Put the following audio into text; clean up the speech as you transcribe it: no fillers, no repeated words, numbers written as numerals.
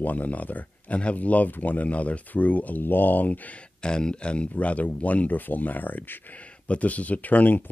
One another and have loved one another through a long and rather wonderful marriage. But this is a turning point.